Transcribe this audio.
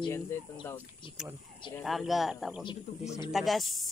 Taga, tawag Tagas.